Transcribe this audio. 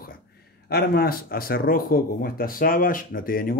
Armas a cerrojo como esta Savage no tiene ningún